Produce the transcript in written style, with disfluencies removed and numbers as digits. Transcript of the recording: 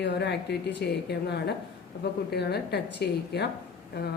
ഓരോ ആക്ടിവിറ്റി ചെയ്യിക്കുന്നതാണ്. അപ്പോൾ കുട്ടികളെ ടച്ച് ചെയ്യിക്കുക.